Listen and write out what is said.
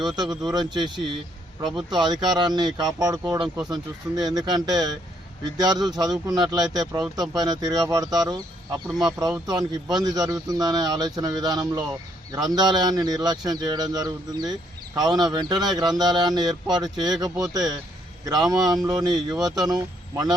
యువతకు దూరం చేసి ప్రభుత్వ అధికారాన్ని కాపాడుకోవడం కోసం చూస్తుంది. ఎందుకంటే విద్యార్థులు చదువుకున్నట్లయితే ప్రభుత్వం పైన తిరగబడతారు, అప్పుడు మా ప్రభుత్వానికి ఇబ్బంది జరుగుతుందనే ఆలోచన విధానంలో గ్రంథాలయాన్ని నిర్లక్ష్యం చేయడం జరుగుతుంది. కావున వెంటనే గ్రంథాలయాన్ని ఏర్పాటు చేయకపోతే గ్రామంలోని యువతను మండలం.